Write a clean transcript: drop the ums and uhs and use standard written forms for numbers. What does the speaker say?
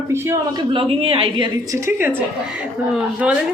PCO আমাকে ব্লগিংয়ে idea দিচ্ছে, ঠিক আছে? তো তোমাদেরকে।